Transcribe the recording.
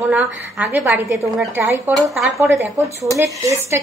না, আগে বাড়িতে তোমরা ট্রাই করো, তারপরে দেখো ঝোলের টেস্টটা।